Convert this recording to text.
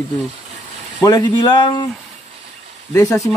Itu. Boleh dibilang Desa.